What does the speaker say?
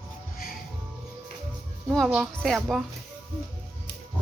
นัวบ่แซ่บบ่?